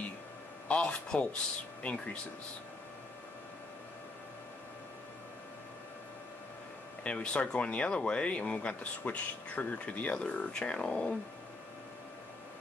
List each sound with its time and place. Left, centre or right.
0.7 s speech: left
7.0 s speech: left